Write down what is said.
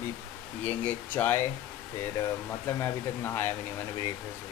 पियेंगे चाय, फिर मतलब मैं अभी तक नहाया भी नहीं, मैंने ब्रेकफास्ट।